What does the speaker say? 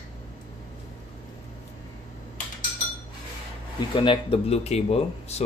We connect the blue cable. So